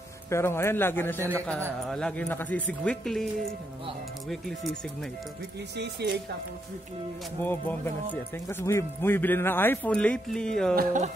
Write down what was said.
Pero ngayon lagi na siya lagi nakasisig weekly. Weekly sisig na ito. Weekly sisig, tapos weekly ano. Bumabongga na si Ateng. Tapos bumibili na ng iPhone lately. Oh.